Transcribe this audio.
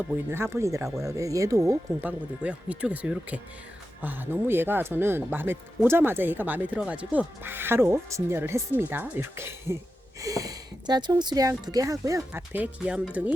보이는 화분이더라고요. 얘도 공방분이고요. 위쪽에서 이렇게, 와, 너무 얘가 저는 마음에 오자마자 얘가 마음에 들어가지고 바로 진열을 했습니다. 이렇게. 자, 총 수량 2개 하고요. 앞에 귀염둥이.